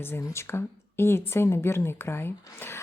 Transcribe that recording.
Резиночка і цей набірний край.